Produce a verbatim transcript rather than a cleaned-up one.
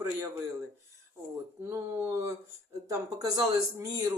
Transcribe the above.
Проявили. От. Ну, там показали миру.